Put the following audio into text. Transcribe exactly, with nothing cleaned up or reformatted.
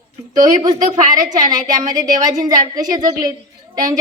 तोही पुस्तक फारच छान आहे. त्यामध्ये देवा झिंजाड कसे जगले, त्यांच्या.